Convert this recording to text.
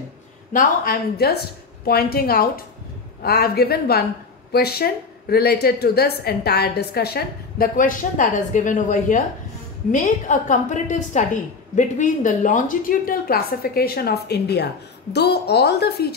Now I am just pointing out, I have given one question related to this entire discussion. The question that is given over here: make a comparative study between the longitudinal classification of India, though all the features